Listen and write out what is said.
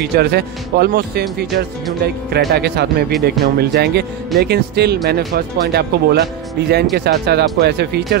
Features है। Almost same features Hyundai Creta के साथ में भी देखने को मिल जाएंगे, लेकिन स्टिल मैंने फर्स्ट पॉइंट आपको बोला, डिज़ाइन के साथ साथ आपको ऐसे फीचर्स।